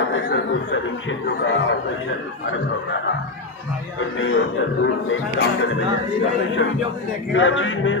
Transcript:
अमृतसर को सभी क्षेत्रों का ऑपरेशन अनुभव रहा। इनमें उत्तर पूर्व में counter emergency operation, Siachen में।